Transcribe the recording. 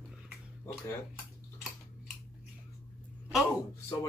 Okay. Oh! So